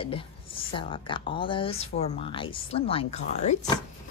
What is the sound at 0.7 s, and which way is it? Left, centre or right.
Speech, centre.